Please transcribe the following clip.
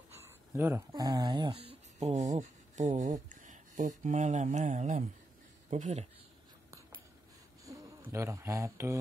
Dorong, ayo. Pup, pup, pup malam-malam. Pup sudah. Dorong, satu.